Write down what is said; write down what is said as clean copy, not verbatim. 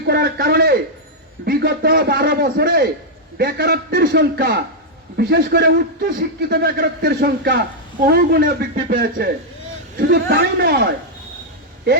করার কারণে বিগত 12 বছরে বেকারত্বের সংখ্যা, বিশেষ করে উচ্চ শিক্ষিত বেকারত্বের সংখ্যা বহুগুণে বৃদ্ধি পেয়েছে। শুধু তাই নয়, এই